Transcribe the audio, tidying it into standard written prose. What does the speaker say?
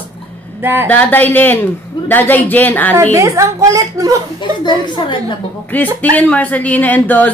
Daday Len. Daday Jen Alin. Tades, ang kulit mo. Kasi dahil sa red na buhok. Christine Marcelino Endozo.